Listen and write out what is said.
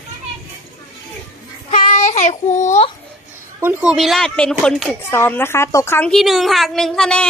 ทายให้ครู คุณครูวิราชเป็นคนฝึกซ้อมนะคะ ตกครั้งที่หนึ่งหัก1 คะแน